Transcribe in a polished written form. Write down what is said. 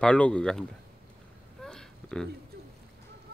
발로 그거 한다. 응.